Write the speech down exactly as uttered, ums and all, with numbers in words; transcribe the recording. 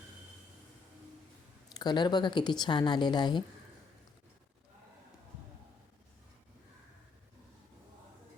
Colour बघा किती छान आलेला आहे.